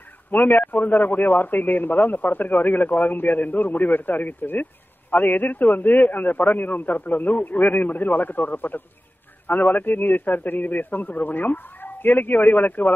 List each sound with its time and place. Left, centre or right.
0.3 s speech: left